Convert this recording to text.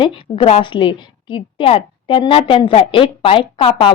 ग्रासले की त्यात त्यांना त्यांचा एक पाय कापावा.